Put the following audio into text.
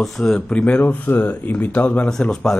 Los primeros invitados van a ser los padres.